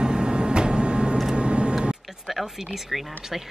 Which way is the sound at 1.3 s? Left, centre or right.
Right.